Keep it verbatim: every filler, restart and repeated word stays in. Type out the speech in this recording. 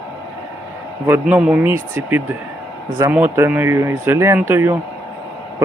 В одному місці під замотаною ізолентою.